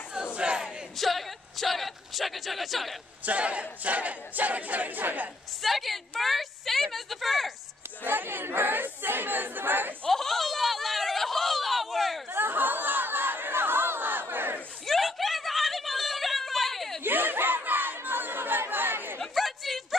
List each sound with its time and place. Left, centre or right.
0.1 s battle cry: centre
0.9 s speech: centre
3.3 s crowd: right
5.6 s a woman's voice: centre
8.0 s speech: right
10.0 s a sound: centre
12.3 s crowd: right
14.9 s a sound: centre
17.0 s crowd: right
19.3 s a sound: centre